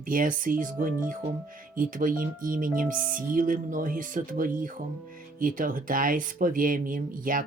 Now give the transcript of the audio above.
Бесы изгонихом, и Твоим именем силы многи сотворихом. И тогда исповем им, яко